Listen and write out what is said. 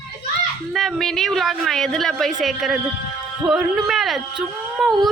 இந்த mini vlog நான் எதில் போய் சேர்க்கறது? ஒன்றுமே இல்லை, சும்மா.